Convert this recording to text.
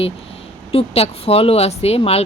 টুকটাক ফলও আছে।